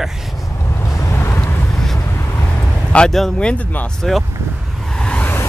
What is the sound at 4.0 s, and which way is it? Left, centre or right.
Speech, centre.